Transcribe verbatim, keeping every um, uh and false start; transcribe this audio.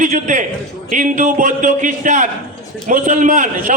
যুদ্ধে হিন্দু, বৌদ্ধ, খ্রিস্টান, মুসলমান।